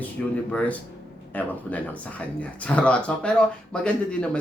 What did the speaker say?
Universe, ewan ko na lang sa kanya. Charot. So, pero maganda din naman.